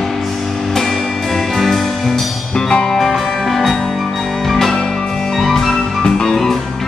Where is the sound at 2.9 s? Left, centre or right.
Centre.